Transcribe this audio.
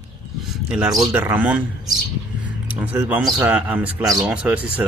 El árbol de Ramón. Entonces vamos a mezclarlo, vamos a ver si se da.